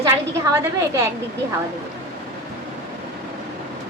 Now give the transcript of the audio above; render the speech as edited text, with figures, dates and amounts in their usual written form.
চারিদিকে হাওয়া দেবে, এটা একদিক দিয়ে হাওয়া দেবে।